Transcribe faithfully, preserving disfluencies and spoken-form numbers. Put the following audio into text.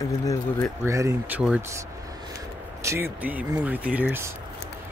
I've been there a little bit. We're heading towards to the movie theaters.